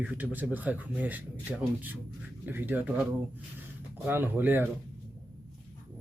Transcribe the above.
Tablet চেবলেট খাই ঘুমাই আছিলোঁ, এতিয়া আকৌ উঠিছোঁ। ভিডিঅ'টো আৰু কৰা নহ'লে আৰু।